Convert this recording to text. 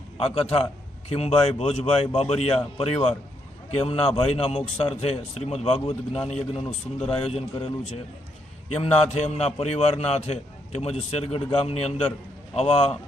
આ કથા ખીમભાઈ ભોજભાઈ બાબરિયા પરિવાર કે એમના ભાઈના મોક્ષાર્થે શ્રીમદ ભાગવત જ્ઞાન યજ્ઞનું સુંદર આયોજન કરેલું છે. એમના હાથે, એમના પરિવારના હાથે તેમજ શેરગઢ ગામની અંદર આવા